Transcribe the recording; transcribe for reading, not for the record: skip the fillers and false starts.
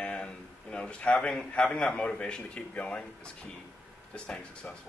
And just having that motivation to keep going is key to staying successful.